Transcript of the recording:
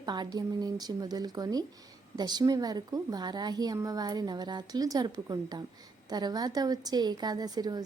పాడ్యమి నుంచి మొదలుకొని దశమి వరకు వారాహి అమ్మవారి నవరాత్రులు జరుపుకుంటాం. తర్వాత వచ్చే ఏకాదశి రోజు.